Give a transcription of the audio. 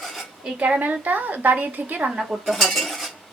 এই ক্যারামেলটা দাঁড়িয়ে থেকে রান্না করতে হবে।